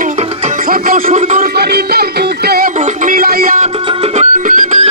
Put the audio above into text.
সকল সুখ দূর করিতাম বুকে বুক মিলাইয়া।